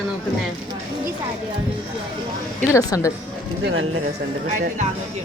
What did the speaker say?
നോക്കുന്നേ? ഇത് രസമുണ്ട്. ഇത് നല്ല രസമുണ്ട്, പക്ഷെ.